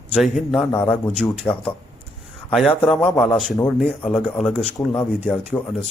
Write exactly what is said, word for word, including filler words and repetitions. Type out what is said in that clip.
જય હિન્દના નારા ગુંજી ઉઠ્યા હતા. આ યાત્રામાં બાલાસિનોરની અલગ અલગ સ્કૂલના વિદ્યાર્થીઓ અને